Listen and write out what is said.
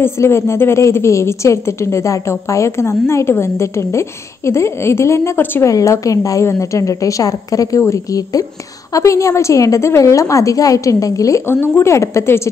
Whistle വരുന്നത് വരെ ഇത് വേവിച്ചെടുത്തിട്ടുണ്ട്. ഇതാട്ടോ പഴമൊക്കെ നന്നായിട്ട് വെന്തിട്ടുണ്ട്. ഇതിൽ തന്നെ കുറച്ച് വെള്ളമൊക്കെ ഉണ്ടായി വന്നിട്ടുണ്ട് കേട്ടോ, ഈ ശർക്കരയൊക്കെ ഉരുകിയിട്ട്. അപ്പോൾ ഇനി നമ്മൾ ചെയ്യേണ്ടത്, വെള്ളം അധികമായിട്ടുണ്ടെങ്കിൽ ഒന്നും കൂടി അടുപ്പത്ത് വെച്ചിട്ട്